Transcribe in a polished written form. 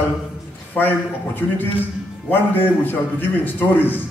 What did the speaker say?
Find opportunities. One day we shall be giving stories.